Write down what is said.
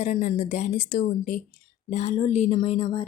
నన్ను ధ్యానిస్తూ ఉంటే నాలో లీనమైన వారే.